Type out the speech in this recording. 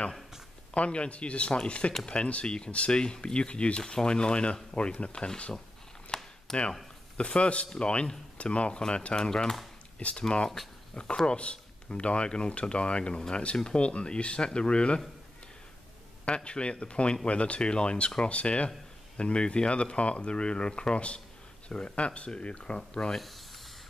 Now, I'm going to use a slightly thicker pen so you can see, but you could use a fine liner or even a pencil. Now, the first line to mark on our tangram is to mark across from diagonal to diagonal. Now, it's important that you set the ruler actually at the point where the two lines cross here, then move the other part of the ruler across so we're absolutely across right.